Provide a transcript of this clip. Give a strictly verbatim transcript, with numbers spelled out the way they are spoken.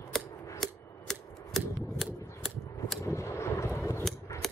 (no speech)